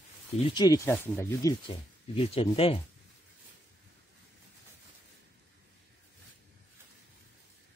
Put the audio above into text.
일주일이 지났습니다. 6일째인데.